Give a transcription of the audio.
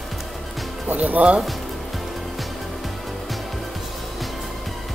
Olha lá.